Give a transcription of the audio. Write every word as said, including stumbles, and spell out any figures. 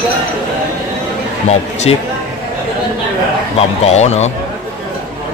Một chiếc vòng cổ nữa.